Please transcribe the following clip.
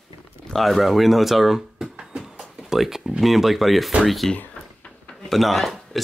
All right, bro, we in the hotel room. Blake, me and Blake about to get freaky. But nah, it's